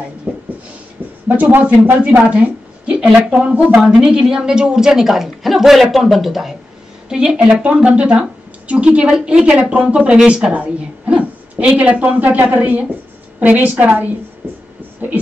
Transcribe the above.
आएगी। बच्चों बहुत सिंपल सी बात है कि इलेक्ट्रॉन को बांधने के लिए हमने जो ऊर्जा निकाली है ना, वो इलेक्ट्रॉन बंधुता है। तो ये इलेक्ट्रॉन बंधुता चूंकि केवल एक इलेक्ट्रॉन को प्रवेश करा रही है, है ना, एक इलेक्ट्रॉन का क्या कर रही है, प्रवेश करा रही है, तो।